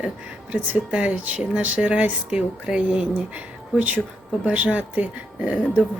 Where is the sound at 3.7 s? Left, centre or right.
Right.